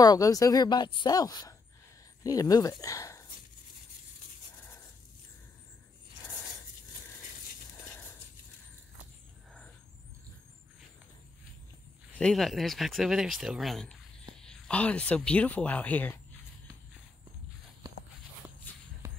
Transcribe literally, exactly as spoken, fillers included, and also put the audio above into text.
Squirrel goes over here by itself. I need to move it. See, look, there's Max over there still running. Oh, it's so beautiful out here.